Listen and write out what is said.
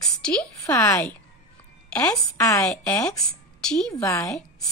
65. SIXTY.